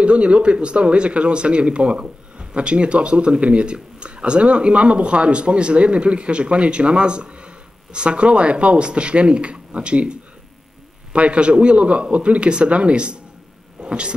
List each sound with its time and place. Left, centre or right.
0.0 s speech: right
11.1 s speech: right